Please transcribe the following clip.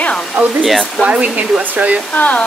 Oh, this is why we came to Australia. Oh.